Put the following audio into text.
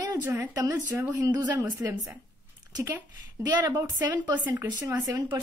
Tamils जो है वो हिंदूज और मुस्लिम्स हैं, ठीक है। They are about 7% Christian, वहाँ 7%